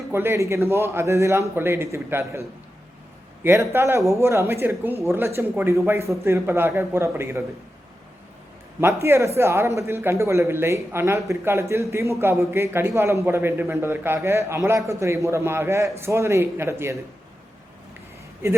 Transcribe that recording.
கொள்ளையடிக்கணுமோ அதெல்லாம் கொள்ளையடித்து விட்டார்கள். ஏறத்தாழ ஒவ்வொரு அமைச்சருக்கும் 1 லட்சம் கோடி ரூபாய் சொத்து இருப்பதாக கூறப்படுகிறது. மத்திய அரசு ஆரம்பத்தில் கண்டுகொள்ளவில்லை. ஆனால் பிற்காலத்தில் திமுகவுக்கு கடிவாளம் போட வேண்டும் என்பதற்காக அமலாக்கத்துறை மூலமாக சோதனை நடத்தியது.